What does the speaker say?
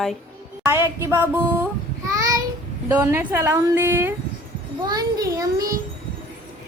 Hi అక్కి బాబు. Hi. Donuts ఎలా ఉంది? బాగుంది అమ్మి.